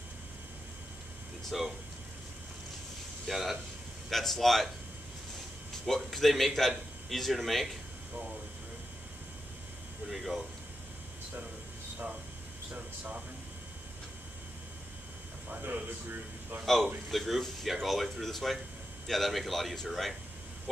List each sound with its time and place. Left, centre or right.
1.5 s speech: centre
3.3 s speech: centre
5.9 s speech: centre
10.0 s speech: centre
12.7 s speech: right
15.6 s a man's voice: right
17.1 s speech: centre